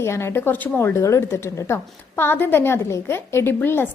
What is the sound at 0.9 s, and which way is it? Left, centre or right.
A woman's voice, left.